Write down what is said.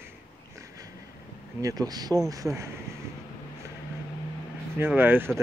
Нету солнца. Мне нравится.